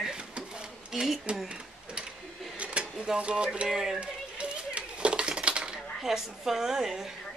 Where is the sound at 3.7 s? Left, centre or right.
Centre.